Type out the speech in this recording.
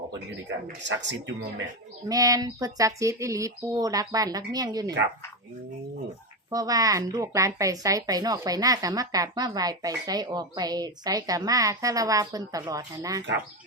เพิ่นอยู่นี่กันศักดิ์สิทธิ์อยู่มั้งแม่ แม่นเพิ่นศักดิ์สิทธิ์อีหลีปู่รักบ้านรักเมียงอยู่นี่ ครับโอ้ เพราะว่าอันลูกหลานไปไสไปนอกไปหน้ากะมากราบมาไหว้ไปไสออกไปไสกะมาคารวะเพิ่นตลอดหั้นนะ ครับ